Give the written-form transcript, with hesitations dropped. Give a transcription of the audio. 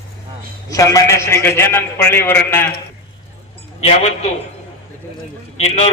ಸನ್ಮಾನ್ಯ ಶ್ರೀ ಗಜಾನಂದ್ ಕೊಳ್ಳಿ ಅವರನ್ನ ಯಾವತ್ತು 200.